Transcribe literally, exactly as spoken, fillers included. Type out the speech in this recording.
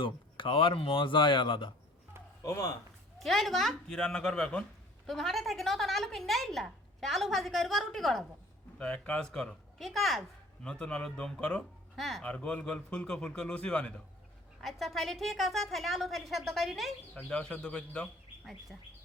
খাওয়ার মজাই আলাদা। ও মা, কি হইল বাপ? কি রান্না করবে এখন? তুমি হাটে থেকে নতুন আলু কিনে আইলা, সে আলু ভাজি করবো, রুটি গড়াবো। তা এক কাজ করো। কি কাজ? নতুন আলুর দম করো। হ্যাঁ। আর গোল গোল ফুলকো ফুলকো লুচি বানিয়ে দাও। আচ্ছা তাহলে ঠিক আছে, তাহলে আলু তাহলে সেদ্ধ করি নেই। তাহলে দাও, সেদ্ধ করে দাও। আচ্ছা।